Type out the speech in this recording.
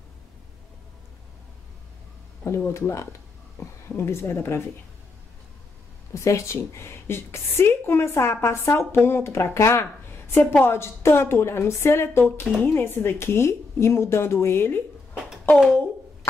Olha o outro lado. Vamos ver se vai dar pra ver. Tá certinho. Se começar a passar o ponto pra cá, você pode tanto olhar no seletor aqui, nesse daqui, e mudando ele, ou